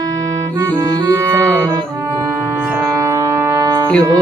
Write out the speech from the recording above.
নি সা নি সা।